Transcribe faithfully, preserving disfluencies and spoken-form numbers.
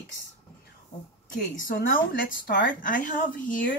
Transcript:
Okay, so now let's start. I have here